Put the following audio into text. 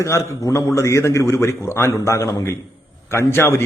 നാട്ടുകാർക്ക് ഗുണമുള്ളത് ഏതെങ്കിലും ഒരു വരി ഖുർആനിൽ ഉണ്ടാകണമെങ്കിൽ കഞ്ചാവ്.